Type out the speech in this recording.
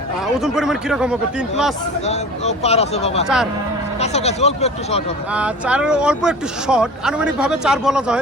ওজন পরিমাণ কিরকম হবে? 3 প্লাস? পার আছে বাবা। 4 কাছাকাছি, অল্প একটু শর্ট হবে। চারের অল্প একটু শর্ট, আনুমানিকভাবে 4 বলা যায়।